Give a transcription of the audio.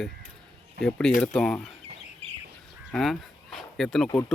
எப்படி எடுத்தோம், எத்தனை கொட்டு.